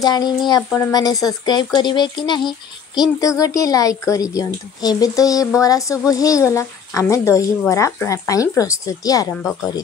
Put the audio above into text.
ଜାଣିନି ଆପଣମାନେ ସବସ୍କ୍ରାଇବ୍ କରିବେ କି ନାହିଁ, କିନ୍ତୁ ଗୋଟିଏ ଲାଇକ୍ କରିଦିଅନ୍ତୁ। ଏବେ ତ ଇଏ ବରା ସବୁ ହେଇଗଲା, ଆମେ ଦହିବରା ପାଇଁ ପ୍ରସ୍ତୁତି ଆରମ୍ଭ କରି।